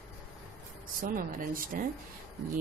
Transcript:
So நான் வரைஞ்சிட்டேன்.